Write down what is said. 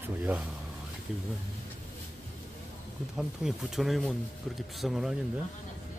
야, 이렇게 한 통에 9,000원이면 그렇게 비싼 건 아닌데.